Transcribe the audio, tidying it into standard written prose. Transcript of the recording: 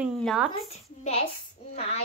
Not mess my.